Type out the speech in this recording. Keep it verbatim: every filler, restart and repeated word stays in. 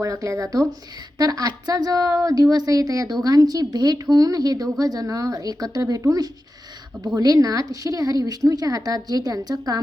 ओळखला जातो. तर आजचा जो दिवस आहे, तर या दोघांची भेट होऊन हे दोघं जण एकत्र भेटून भोलेनाथ श्री हरी विष्णूच्या हातात जे त्यांचं काम.